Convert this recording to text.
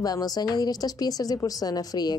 Vamos a añadir estas piezas de porcelana fría.